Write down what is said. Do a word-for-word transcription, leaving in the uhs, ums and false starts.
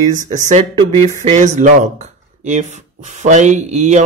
Is said to be phase lock if phi E.